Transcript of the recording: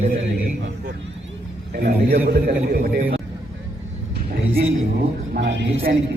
లేదండి, నేను అన్ని జబ్బులు కలిపి ఒకటే. బ్రెజిల్ మన దేశానికి.